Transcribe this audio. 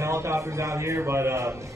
Helicopters out here, but.